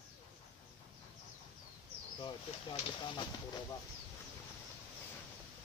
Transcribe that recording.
Rồi tiếp theo chúng ta mặc bộ đồ vào.